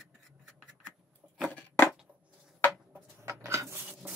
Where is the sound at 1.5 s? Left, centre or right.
Left.